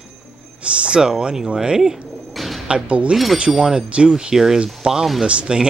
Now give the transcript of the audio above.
So, anyway, I believe what you want to do here is bomb this thing.